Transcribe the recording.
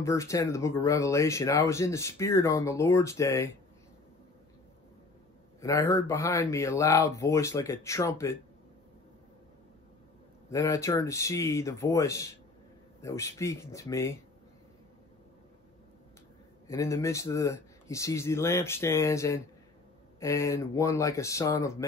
Verse 10 of the book of Revelation. I was in the Spirit on the Lord's day, and I heard behind me a loud voice like a trumpet. Then I turned to see the voice that was speaking to me. And in the midst of he sees the lampstands and one like a son of man.